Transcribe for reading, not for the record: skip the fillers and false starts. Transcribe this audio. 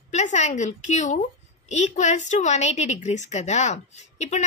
Plus angle Q equals to 180 degrees కదా. ఇప్పుడు.